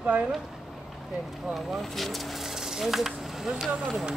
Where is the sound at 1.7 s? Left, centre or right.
Centre.